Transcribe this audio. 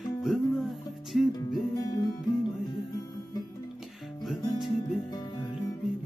Была тебе любимая, была тебе любимая.